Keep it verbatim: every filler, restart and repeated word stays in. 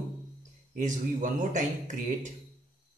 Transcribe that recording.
Is we one more time create.